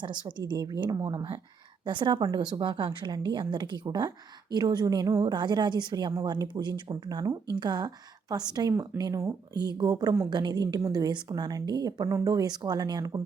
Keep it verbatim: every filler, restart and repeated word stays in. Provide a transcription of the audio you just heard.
సరస్వతీదేవి నమో నమః. దసరా పండుగ శుభాకాంక్షలండి అందరికీ కూడా. ఈరోజు నేను రాజరాజేశ్వరి అమ్మవారిని పూజించుకుంటున్నాను. ఇంకా ఫస్ట్ టైం నేను ఈ గోపురం ముగ్గు అనేది ఇంటి ముందు వేసుకున్నానండి. ఎప్పటి నుండో వేసుకోవాలని అనుకుంటున్నాను.